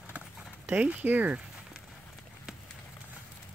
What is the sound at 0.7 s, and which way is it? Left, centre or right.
Speech, right.